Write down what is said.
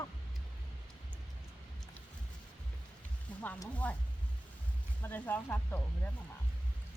หม่ำมาห้วย มันได้สองสามโตไม่ได้หม่ำ.